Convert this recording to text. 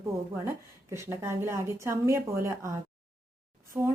പോകുവാണ്. കൃഷ്ണക്കാണെങ്കിൽ ആകെ ചമ്മിയ പോലെ ആകും. ഫോൺ.